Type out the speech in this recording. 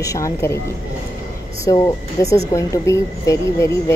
परेशान करेगी। So this is going to be very very very.